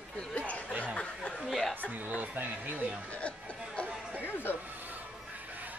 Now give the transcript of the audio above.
Damn. Yeah. Just need a little thing of helium. Here's a.